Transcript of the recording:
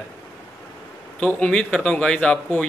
तो उम्मीद करता हूँ गाइज़ आपको।